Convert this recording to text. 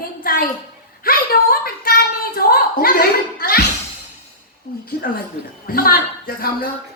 จริงใจ ให้ดูว่าเป็นการมีชู้ องค์หญิง อะไร มึงคิดอะไรอยู่เนี่ย ทำไม อย่าทำนะ